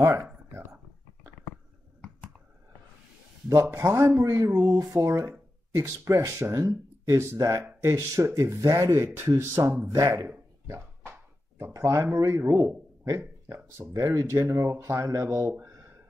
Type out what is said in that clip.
All right, yeah. The primary rule for expression is that it should evaluate to some value. Yeah, the primary rule. Okay, yeah. So very general, high level.